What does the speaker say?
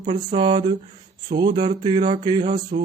प्रसाद। सो दर तेरा केहा सो।